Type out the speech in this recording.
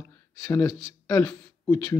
سنة.